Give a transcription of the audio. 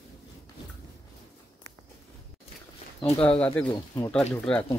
ᱚᱱᱠᱟ ᱜᱟᱛᱮ ᱠᱚ ᱜᱚᱴᱟ ᱡᱷᱩᱴ ᱨᱮ ᱟᱠᱚ᱾